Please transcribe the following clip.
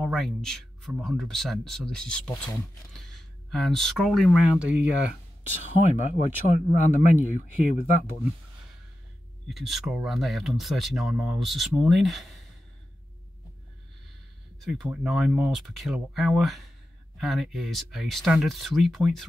Range from 100%, so this is spot on. And scrolling around the timer, well, around the menu here with that button, you can scroll around there. I've done 39 miles this morning, 3.9 miles per kilowatt hour, and it is a standard 3.3